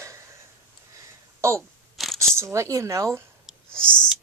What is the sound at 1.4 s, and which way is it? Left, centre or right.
A woman's voice, right.